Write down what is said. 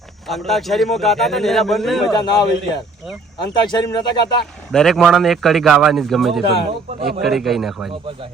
અંતાક્ષરીમાં ગાતા હતા ને એના બંધ મજા ના આવે યાર. અંતાક્ષરીમાં નતા ગાતા. દરેક માણસને એક કડી ગાવાની જ, ગમે તે પણ એક કડી ગાઈ નાખવાની.